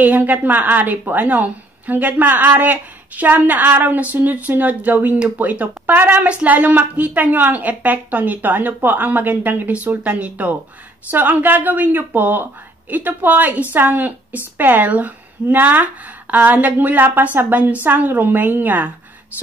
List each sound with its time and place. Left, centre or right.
0.0 s a woman's voice: right